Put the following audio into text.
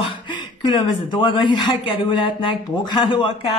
Különböző dolgai rákerülhetnek, pókháló akár.